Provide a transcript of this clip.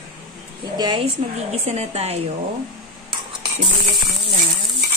Okay guys, magigisa na tayo. Sibuyas muna.